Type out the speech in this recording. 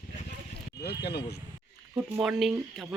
কেন বসবো? Good morning, কেমন?